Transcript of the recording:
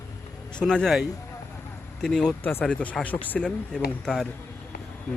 শোনা যায় তিনি অত্যাচারিত শাসক ছিলেন এবং তার।